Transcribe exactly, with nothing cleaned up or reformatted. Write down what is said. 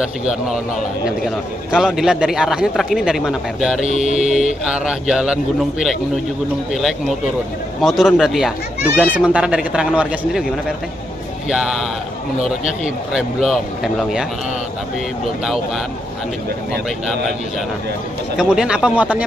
Tiga nol nol lah. Jam tiga nol. Kalau dilihat dari arahnya truk ini dari mana, Pak R T? Dari arah jalan Gunung Pilek menuju Gunung Pilek mau turun. Mau turun berarti ya. Dugaan sementara dari keterangan warga sendiri gimana, Pak R T? Ya menurutnya sih remblong. Remblong ya. Nah, tapi belum tahu kan, nanti pemeriksaan lagi kan. Nah. Kemudian apa muatannya,